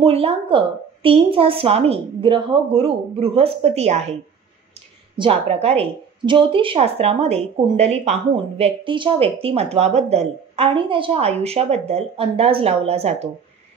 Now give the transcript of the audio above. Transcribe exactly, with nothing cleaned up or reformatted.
मूलांक तीनचा स्वामी ग्रह गुरु बृहस्पती आहे. ज्या प्रकारे ज्योतिषशास्त्रामध्ये कुंडली पाहून व्यक्तीच्या व्यक्तिमत्वाबद्दल आणि त्याच्या आयुष्याबद्दल अंदाज लावला जातो.